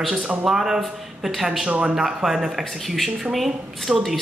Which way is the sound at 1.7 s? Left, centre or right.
Right.